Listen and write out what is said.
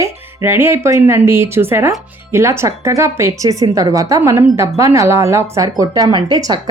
Ready అయిపోయిందండి. చూసారా, ఇలా చక్కగా పేర్చేసిన తర్వాత మనం డబ్బాని అలా అలా ఒకసారి కొట్టామంటే చక్కగా.